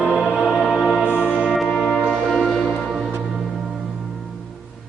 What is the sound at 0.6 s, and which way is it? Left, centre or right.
Music, centre.